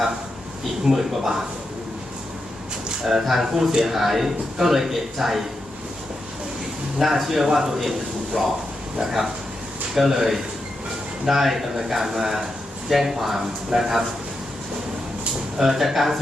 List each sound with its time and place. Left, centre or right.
0.9 s a man's voice: centre
3.1 s a man's voice: centre
7.0 s a man's voice: centre
8.4 s speech: centre
9.0 s a man's voice: centre
15.5 s a man's voice: centre